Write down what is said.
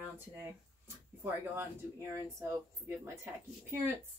Today before I go out and do errands, so forgive my tacky appearance.